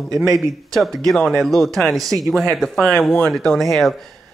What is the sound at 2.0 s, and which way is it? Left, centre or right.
Speech, right.